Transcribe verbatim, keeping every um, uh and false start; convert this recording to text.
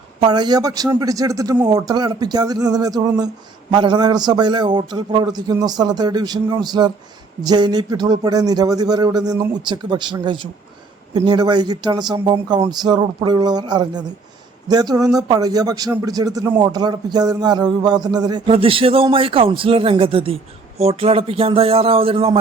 പഴകിയ ഭക്ഷണം പിടിച്ചെടുത്തിട്ടും ഹോട്ടൽ അടപ്പിക്കാതിരുന്നതിനെ തുടർന്ന് മരട് നഗരസഭയിലെ ഹോട്ടൽ പ്രവർത്തിക്കുന്ന സ്ഥലത്തെ ഡിവിഷൻ കൗൺസിലർ ജെയ്നി പീറ്റർ ഉൾപ്പെടെ നിരവധി പേർ ഇവിടെ നിന്നും ഉച്ചയ്ക്ക് ഭക്ഷണം കഴിച്ചു. പിന്നീട് വൈകിട്ടാണ് സംഭവം കൗൺസിലർ ഉൾപ്പെടെയുള്ളവർ അറിഞ്ഞത്. ഇതേ തുടർന്ന് പഴകിയ ഭക്ഷണം പിടിച്ചെടുത്തിട്ടും ഹോട്ടൽ അടപ്പിക്കാതിരുന്ന ആരോഗ്യ വിഭാഗത്തിനെതിരെ പ്രതിഷേധവുമായി കൗൺസിലർ രംഗത്തെത്തി. ഹോട്ടൽ അടപ്പിക്കാൻ തയ്യാറാവാതിരുന്ന.